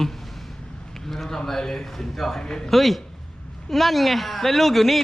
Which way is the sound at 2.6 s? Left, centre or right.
Centre.